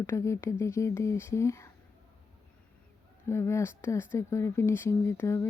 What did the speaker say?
কেটে দেখিয়ে দিয়েছি। এভাবে আস্তে আস্তে করে ফিনিশিং দিতে হবে।